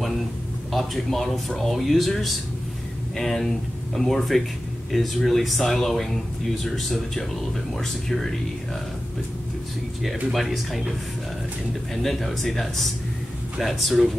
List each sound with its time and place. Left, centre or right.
0.7 s speech: centre
10.0 s speech: centre
11.9 s speech: centre